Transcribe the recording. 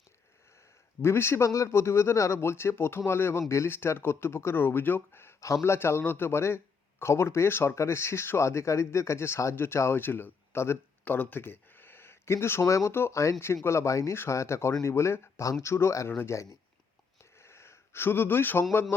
BBC বাংলার প্রতিবেদনে আরও বলছে, প্রথম আলো এবং ডেলি স্টার কর্তৃপক্ষের অভিযোগ, হামলা চালানো হতে পারে খবর পেয়ে সরকারের শীর্ষ আধিকারিকদের কাছে সাহায্য চাওয়া হয়েছিল তাদের তরফ থেকে, কিন্তু সময় মতো আইন শৃঙ্খলা বাহিনী সহায়তা করেনি বলে ভাঙচুরও এড়ানো যায়নি। শুধু দুই সংবাদ।